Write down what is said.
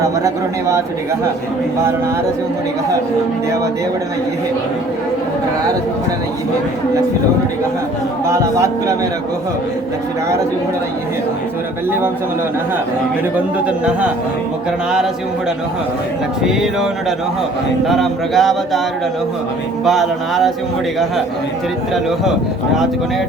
వరగృహనివాసుడిగా బాలనారసింహుడిగా దేవదేవుడనయ్యి నారసింహుడనయ్యి లక్ష్మీలోనుడిగా బాలవాక్కుల మేరకు లక్ష్మీనారసింహుడనయ్యి సూరబెల్లి వంశములోన వెలుగొందుతున్న ఉగ్ర నారసింహుడను లక్ష్మీలోనుడను నర మృగావతారుడను బాల నారసింహుడిగా చరిత్రలో రాజుకునే.